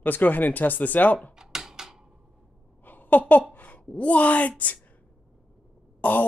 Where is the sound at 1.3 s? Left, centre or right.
Centre.